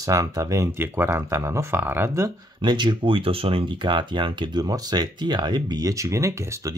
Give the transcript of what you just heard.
60, 20 e 40 nanofarad. Nel circuito sono indicati anche due morsetti A e B e ci viene chiesto di